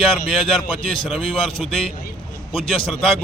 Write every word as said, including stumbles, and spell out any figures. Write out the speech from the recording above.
અગિયાર બે હજાર પચીસ રવિવાર સુધી પૂજ્ય શ્રદ્ધા.